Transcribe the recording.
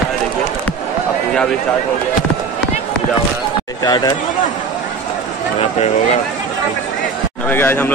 देखिए अब पूजा भी स्टार्ट हो गया, पूजा हो रहा है, स्टार्ट है, यहाँ पे होगा। अभी गाइस हम।